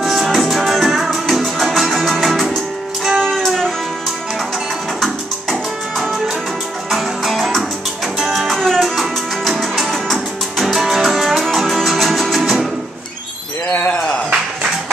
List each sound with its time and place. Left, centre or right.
0.0 s music: centre
3.3 s music: centre
5.0 s music: centre
13.7 s a sound: left